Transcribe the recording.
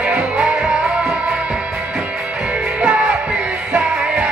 Tapi saya.